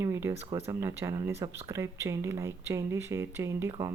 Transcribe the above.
Videos కోసం నా ఛానల్ని సబ్స్క్రైబ్ చేయండి, లైక్ చేయండి, షేర్ చేయండి, కామెంట్.